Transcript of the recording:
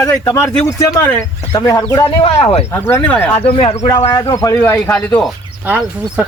તમારે જેવું જ છે મારે. તમે હરગુડા નહીં વાયા હોય? હરગુડા નહીં વાયા. આ તો મેં હરગુડા વાયા તો ફળી વાઈ ખાલી તો. આ.